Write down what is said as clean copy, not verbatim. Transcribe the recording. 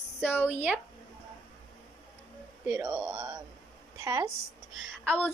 So yep, little test. I will.